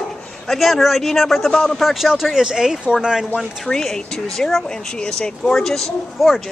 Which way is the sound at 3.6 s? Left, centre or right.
Centre.